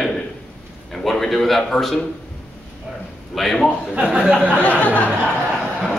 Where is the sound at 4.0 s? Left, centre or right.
Centre.